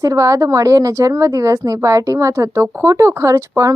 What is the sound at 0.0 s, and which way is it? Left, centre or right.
A woman's voice, right.